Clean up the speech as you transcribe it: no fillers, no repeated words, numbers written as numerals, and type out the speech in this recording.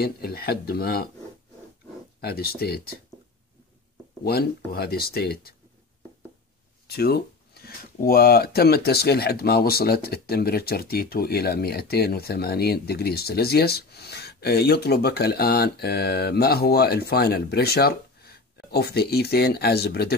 لحد ما هذه state 1 وهذه state 2، وتم التسخين لحد ما وصلت ال temperature T2 إلى 280 degree Celsius. يطلبك الآن ما هو ال final pressure of the ethane as.